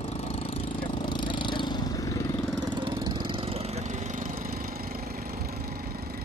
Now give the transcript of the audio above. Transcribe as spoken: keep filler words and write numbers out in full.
(no speech)